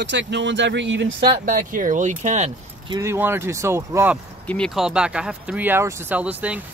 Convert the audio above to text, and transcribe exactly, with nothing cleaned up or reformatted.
Looks like no one's ever even sat back here. Well, you can if you really wanted to. So, Rob, give me a call back. I have three hours to sell this thing.